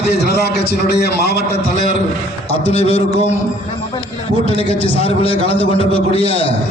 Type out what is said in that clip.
ஜனதா கட்சியினுடைய மாவட்ட தலைவர் அத்துணை பேருக்கும், கூட்டணி கட்சி சார்பில் கலந்து கொண்டிருக்கக்கூடிய.